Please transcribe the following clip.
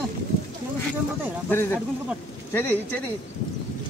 చేది చేది.